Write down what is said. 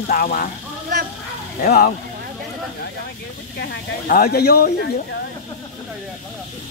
Tàu mà. Hiểu không? Ờ cho vô gì đó.